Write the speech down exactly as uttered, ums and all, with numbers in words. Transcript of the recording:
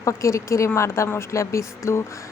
ಕಿರಿಕಿರಿ ಮಾಡ್ದ ಮೋಸ್ಟ್ಲಿ ಬಿಸಿಲು.